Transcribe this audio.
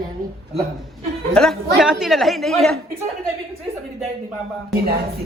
Ala. Hala, si ate na lahi na iya. Picture ni David, picture sabi ni David ni Mama. Nancy.